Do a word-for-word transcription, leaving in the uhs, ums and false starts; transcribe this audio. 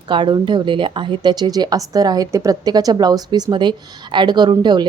काढून ठेवलेले आहेत. त्याचे जे अस्तर आहेत ते प्रत्येकाच्या ब्लाऊज पीसमध्ये ॲड करून ठेवले.